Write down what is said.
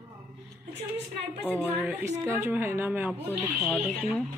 और इसका जो है ना मैं आपको दिखा देती हूँ।